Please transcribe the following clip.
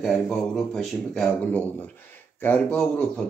Qərbi Avropa kimi qəbul olunur. Qərbi Avropa.